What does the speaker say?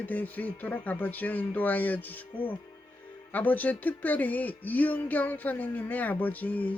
될 수 있도록 아버지 인도하여 주시고 아버지 특별히 이은경 선생님의 아버지.